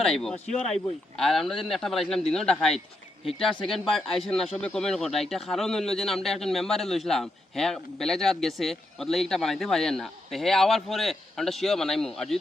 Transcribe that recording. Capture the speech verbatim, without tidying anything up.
আইব। শিওর আইবই। আর আমরা যেন একটা বানাইছিলাম দিনও ডাকাইত, সেটার সেকেন্ড পার্ট আইসেন না, সবে কমেন্ট করতা। একটা কারণ হইলো যে আমরা একজন মেম্বারে লইছিলাম, হ্যাঁ বেলেগ জায়গাত গেছে, মতলব একটা বানাইতে পারি না। তো হে আওয়ার পরে আমরা শিওর বানাইমু। আর যদি।